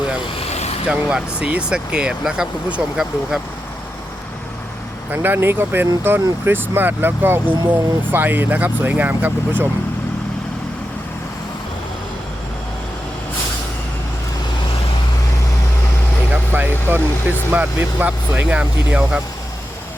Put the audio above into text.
มือง จังหวัดศรีสะเกษนะครับคุณผู้ชมครับดูครับ ทางด้านนี้ก็เป็นต้นคริสต์มาสแล้วก็อุโมงค์ไฟนะครับ สวยงามครับคุณผู้ชม นี่ครับไฟต้นคริสต์มาสวิบวับสวยงามทีเดียวครับ